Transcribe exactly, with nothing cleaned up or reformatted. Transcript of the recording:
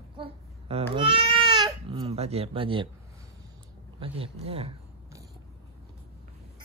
À, ba, ừ, ba dẹp, ba dẹp. Ba dẹp nha.